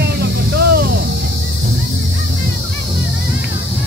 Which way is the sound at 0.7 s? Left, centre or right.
Right.